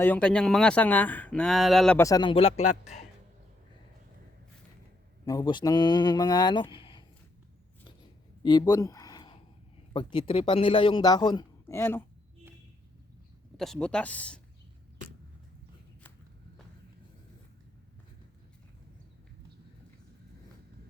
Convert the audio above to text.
Yung kanyang mga sanga na lalabasan ng bulaklak. Naubos ng mga ano, ibon. Pagtitripan nila yung dahon. Ayan oh. Butas-butas.